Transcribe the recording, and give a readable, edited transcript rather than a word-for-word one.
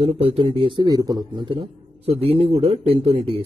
10తో into చేస్తే 1000 రూపాయలు అవుతుంది, అంతేనా? సో దీన్ని కూడా 10తో ఇంటూ చేస్తే.